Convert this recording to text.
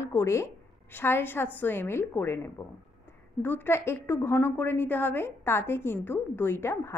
করে 750 ml করে নেব। দুধটা একটু ঘন করে নিতে হবে, তাতে কিন্তু দইটা ভালো।